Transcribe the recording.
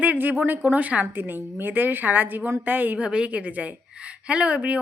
মেয়েদের জীবনে কোনো শান্তি নেই, মেয়েদের সারা জীবনটা এইভাবেই কেটে যায়। Hello everyone.